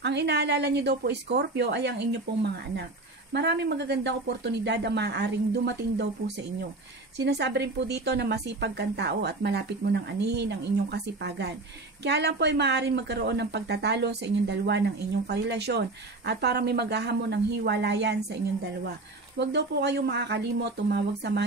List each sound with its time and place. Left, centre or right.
0.0 s speech: right
3.3 s speech: right